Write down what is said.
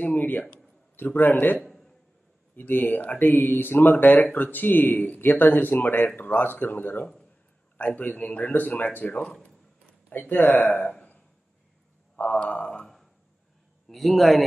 Media Tripura అండి. ఇది అంటే ఈ సినిమాకి డైరెక్టర్ వచ్చి గీతాంజలి సినిమా డైరెక్టర్ రాజ్ కిరణ్ గారు. ఆయనతో ఇది నేను రెండో సినిమా యాక్ట్ చేయడం. అయితే నిజంగా ఆయన.